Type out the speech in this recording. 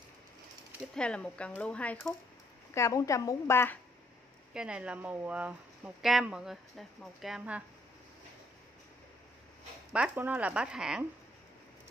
Tiếp theo là một cần lưu hai khúc K443. Cây này là màu cam mọi người, đây màu cam ha. Bát của nó là bát hãng.